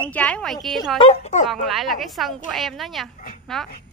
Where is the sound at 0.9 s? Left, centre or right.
Centre.